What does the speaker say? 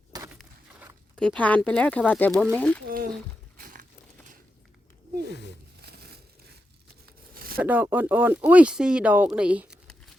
เคยผ่านไปแล้วค่ะว่าแต่บ่แม่น ดอกอ่อนๆ อุ้ย สี่ดอกนี่